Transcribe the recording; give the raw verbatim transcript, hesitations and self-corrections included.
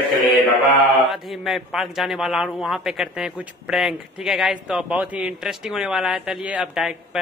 बाद ही मैं पार्क जाने वाला हूँ, वहाँ पे करते हैं कुछ प्रैंक, ठीक है गाइस। तो बहुत ही इंटरेस्टिंग होने वाला है। चलिए अब डायरेक्ट।